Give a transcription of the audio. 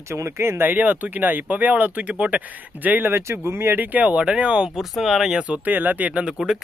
உனக்கு இந்த ஐடியாவை தூக்கினா இப்பவே அவளை தூக்கி போட்டு ஜெயில வச்சு கும்மி அடிக்க உடனே அவன் புருஷங்காரன் என் சொத்து எல்லாத்தையும் எட்டு வந்து கொடுக்க.